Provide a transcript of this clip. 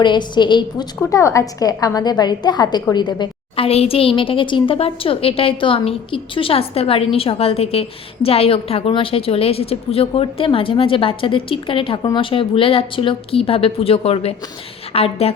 করে এসছে। এই পুচকুটাও আজকে আমাদের বাড়িতে হাতে খড়ি দেবে। আর এই যে এই মেয়েটাকে চিনতে পারছো? এটাই তো আমি, কিচ্ছু সাজতে পারিনি সকাল থেকে। যাই হোক, ঠাকুরমশাই চলে এসেছে পুজো করতে। মাঝে মাঝে বাচ্চাদের চিৎকারে ঠাকুরমশাই ভুলে যাচ্ছিলো কীভাবে পুজো করবে। আর দেখো।